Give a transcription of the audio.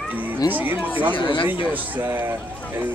Y seguir motivando a los niños. El